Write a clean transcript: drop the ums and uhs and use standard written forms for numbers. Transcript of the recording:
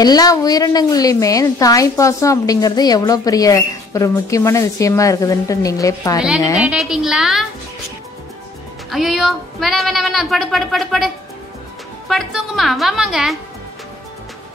எல்லா உயிரினங்கள்லையுமே தாய் பாசம் அப்படிங்கிறது எவ்வளோ பெரிய ஒரு முக்கியமான விஷயமா இருக்குதுன்ட்டு நீங்களே பாருங்க. ஆயிட்டீங்களா? ஐயோ வேணாம் வேணாம் வேணாம், படு படு படு படு படுத்துங்கம்மா, வாமாங்க.